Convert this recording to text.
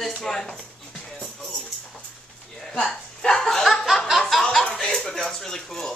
This one. You can, oh, yeah. But I like that one. I saw that on Facebook. That was really cool.